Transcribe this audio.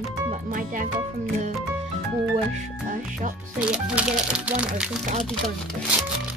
My dad got from the Woolworths shop. So yeah, we'll get it one open. So I'll be going first.